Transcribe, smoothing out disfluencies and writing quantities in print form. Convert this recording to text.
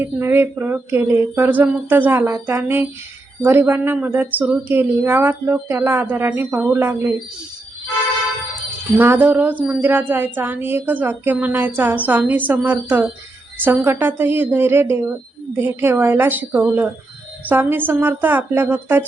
नवे प्रयोग केले. कर्जमुक्त झाला. त्याने गरिबांना मदत सुरू केली. गावात लोक त्याला आदराने पाहू लागले. माधव रोज मंदिरात जायचा आणि एकच वाक्य म्हणायचा, स्वामी समर्थ, संकटातही धैर्य ठेवायला शिकवलं. स्वामी समर्थ आपल्या भक्ताची.